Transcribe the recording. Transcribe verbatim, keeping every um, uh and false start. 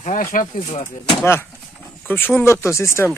হ্যাঁ, সব কিছু আছে। বাহ, খুব সুন্দর তো সিস্টেম।